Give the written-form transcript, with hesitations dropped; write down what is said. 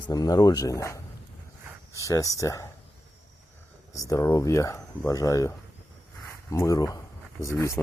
З днем народження, щастя, здоров'я, бажаю миру, звісно.